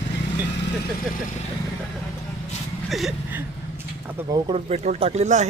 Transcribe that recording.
आता भाऊकडून पेट्रोल टाकलेलं आहे.